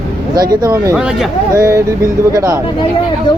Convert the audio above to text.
যাই তো মামি, এটির বিল দিব কেটা?